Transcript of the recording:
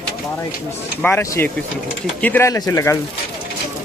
1221. 1221 रुपये. ठीक. किती राहिलं शिल्लक अजून?